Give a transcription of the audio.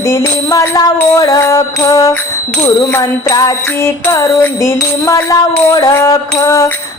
दिली मला ओळख, गुरुमंत्राची करून दिली मला ओळख.